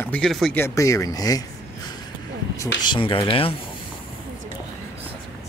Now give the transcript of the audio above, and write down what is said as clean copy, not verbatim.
It'd be good if we get a beer in here to watch the sun go down.